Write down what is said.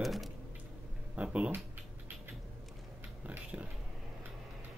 Máme plno? Ne, ještě ne.